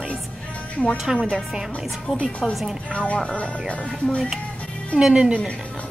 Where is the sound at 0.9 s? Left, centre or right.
Centre.